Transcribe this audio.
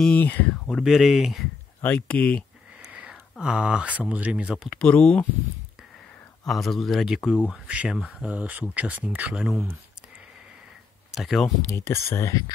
Odběry, lajky a samozřejmě za podporu. A za to teda děkuju všem současným členům. Tak jo, mějte se.